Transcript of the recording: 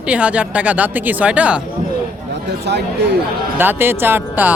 হাজার টাকা। দাঁতে কি ছয়টা? দাঁতে চারটা।